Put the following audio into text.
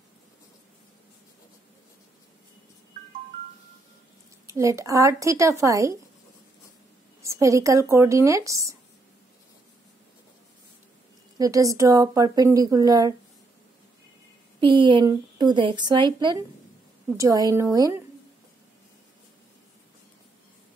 Let r theta phi spherical coordinates. Let us draw perpendicular PN to the XY plane, join ON.